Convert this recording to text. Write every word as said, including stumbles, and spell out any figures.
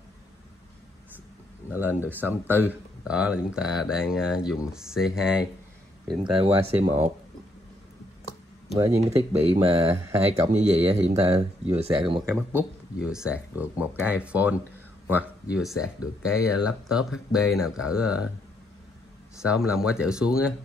Nó lên được sáu mươi tư. Đó là chúng ta đang dùng xê hai, thì chúng ta qua xê một. Với những cái thiết bị mà hai cổng như vậy thì chúng ta vừa sạc được một cái MacBook, vừa sạc được một cái iPhone, hoặc vừa sạc được cái laptop hát pê nào cỡ sáu mươi lăm quá trở xuống á.